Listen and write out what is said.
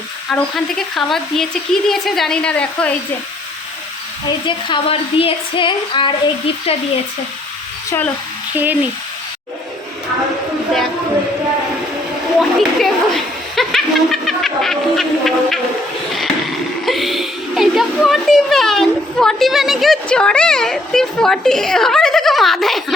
আর ওখান থেকে খাবার দিয়েছে, কি দিয়েছে জানি না। দেখো এই যে খাবার দিয়েছে আর এই গিফটটা দিয়েছে। চলো খেয়ে নি। দেখো পটিতে, এটা পটি ভ্যান, পটি ভ্যানে কেউ চড়ে? তুই পটি, আমার দেখো মাথায়।